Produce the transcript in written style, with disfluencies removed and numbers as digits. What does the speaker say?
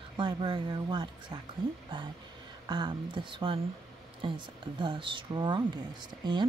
library or what exactly, but this one is the strongest and